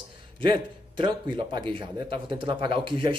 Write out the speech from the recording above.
Gente, tranquilo, apaguei já, né? Tava tentando apagar o que já